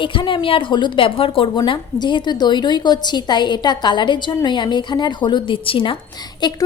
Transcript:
এখানে আমি আর হলুদ ব্যবহার করব না, যেহেতু দই রুই করছি তাই এটা কালারের জন্যই আমি এখানে আর হলুদ দিচ্ছি না। একটু।